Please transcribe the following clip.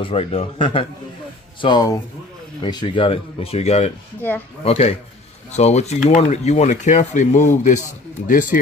Right there. So make sure you got it. Make sure you got it. Yeah. Okay. So what you want to carefully move this here.